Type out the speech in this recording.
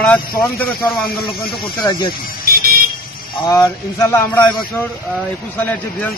আমরা চরম থেকে চরম আন্দোলন পর্যন্ত করতে রাজি আছি। আর ইনশাল্লাহ আমরা এবছর 21 সালের যে বিধানসভা।